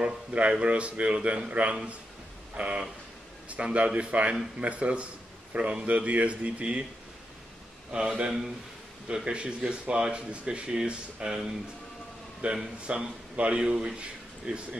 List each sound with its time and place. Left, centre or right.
0.0 s a man's voice: right
7.9 s a man's voice: right
9.1 s a man's voice: centre
12.4 s a man's voice: right